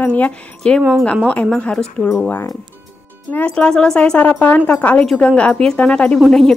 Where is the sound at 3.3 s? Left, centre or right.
Left.